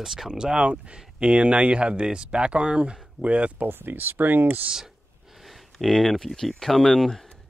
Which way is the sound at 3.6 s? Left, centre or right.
Right.